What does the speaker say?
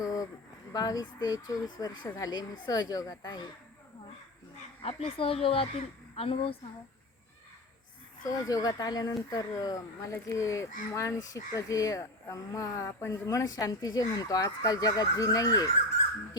22 ते 24 वर्ष झाले मी सहजयोगात आहे. आपले सहजयोगातील अनुभव सांगा. सहजयोगात आल्यानंतर मला जे मानसिक जे आपण मनशांती जे म्हणतो, आजकाल जगात जी नाही आहे.